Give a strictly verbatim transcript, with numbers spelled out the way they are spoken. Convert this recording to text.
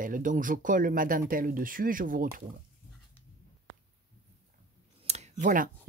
Donc je colle ma dentelle dessus et je vous retrouve. Voilà.